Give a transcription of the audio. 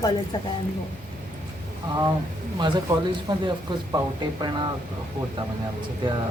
कॉलेजचा काय अनुभव? माझा कॉलेजमध्ये ऑफकोर्स पावटेपणा होता, म्हणजे आमच्या त्या.